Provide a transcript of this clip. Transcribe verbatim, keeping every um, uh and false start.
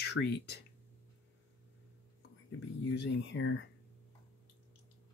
Treat I'm going to be using here.